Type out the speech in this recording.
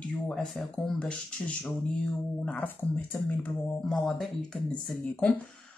عافاكم باش تشجعوني ونعرفكم مهتمين بالمواضيع اللي كنزل لكم.